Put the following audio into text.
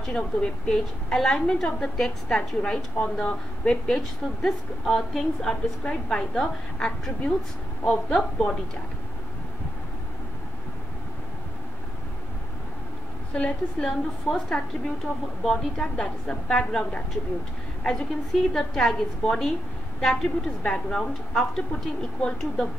Of the web page, alignment of the text that you write on the web page. So these things are described by the attributes of the body tag. So let us learn the first attribute of body tag, that is the background attribute. As you can see, the tag is body, the attribute is background. After putting equal to, the